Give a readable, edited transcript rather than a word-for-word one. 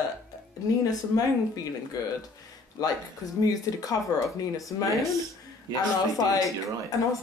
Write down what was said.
Nina Simone Feeling Good, like, because Muse did a cover of Nina Simone. Yes, and I was like, you're right. And I was